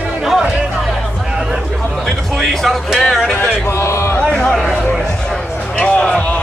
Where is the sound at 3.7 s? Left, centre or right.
Left.